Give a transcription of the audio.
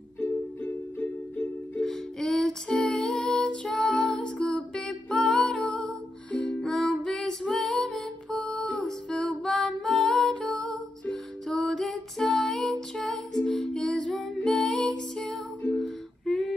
If teardrops could be bottled, there'll be swimming pools filled by models. Told a tight dress is what makes you.